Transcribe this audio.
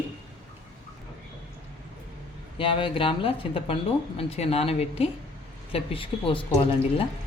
50 గ్రాముల చింతపండు మంచిగా నానబెట్టి ఇట్లా పిసికి పోసుకోవాలండి. ఇలా.